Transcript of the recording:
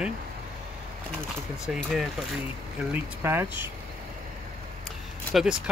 As you can see here, I've got the Elite badge. So this